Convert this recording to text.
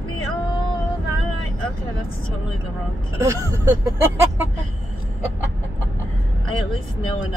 Me all night. Okay, that's totally the wrong key. I at least know enough.